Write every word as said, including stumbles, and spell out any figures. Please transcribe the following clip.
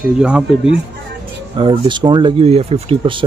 यहाँ पे भी डिस्काउंट लगी हुई है फिफ्टी परसेंट।